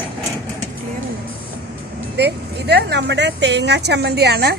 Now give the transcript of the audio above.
ഇത് നമ്മുടെ തേങ്ങാ ചമ്മന്തിയാണ്.